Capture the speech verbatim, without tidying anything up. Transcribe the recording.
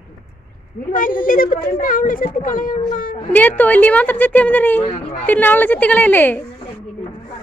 തൊലി മാത്രം ചെത്തിയാ മതി, തിന്നാനുള്ള ചെത്തികളല്ലേ.